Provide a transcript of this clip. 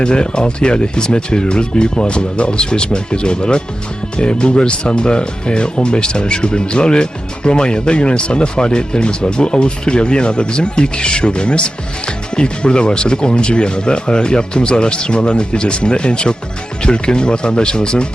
De 6 yerde hizmet veriyoruz. Büyük mağazalarda alışveriş merkezi olarak. Bulgaristan'da 15 tane şubemiz var ve Romanya'da, Yunanistan'da faaliyetlerimiz var. Bu Avusturya, Viyana'da bizim ilk şubemiz. İlk burada başladık 10. Viyana'da. Yaptığımız araştırmalar neticesinde en çok Türk'ün, vatandaşımızın